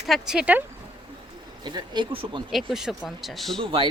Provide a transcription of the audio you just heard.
থাকছে এটার? এটা 2150। 2150। শুধু।